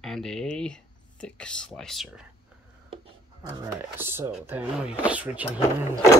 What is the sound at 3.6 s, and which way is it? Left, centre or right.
Speech, centre.